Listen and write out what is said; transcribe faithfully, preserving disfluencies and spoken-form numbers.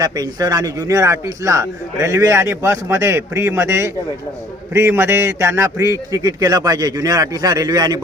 Pension आणि junior आर्टिस्टला railway आणि बसमध्ये फ्रीमध्ये फ्रीमध्ये त्यांना फ्री तिकीट केलं पाहिजे ज्युनियर आर्टिस्टला रेल्वे आणि.